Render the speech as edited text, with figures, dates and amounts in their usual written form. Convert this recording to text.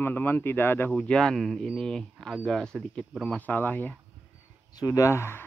Teman-teman, tidak ada hujan, ini agak sedikit bermasalah ya. Sudah.